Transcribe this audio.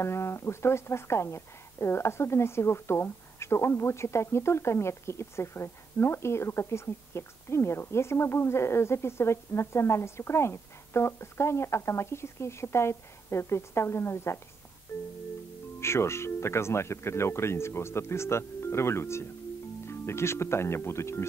Устройство сканер. Особенность его в том, что он будет читать не только метки и цифры, но и рукописный текст. К примеру, если мы будем записывать национальность украинец, то сканер автоматически считает представленную запись. Що ж, така знахідка для українського статиста – революція. Які ж питання будуть